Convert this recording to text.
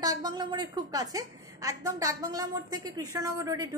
ডাকবাংলা মোড়ের খুব কাছে, একদম ডাকবাংলা মোড় থেকে কৃষ্ণনগর রোডে।